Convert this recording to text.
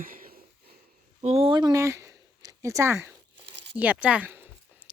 โอ้ย เบิ่งแน่ นี่จ้า เหยียบจ้า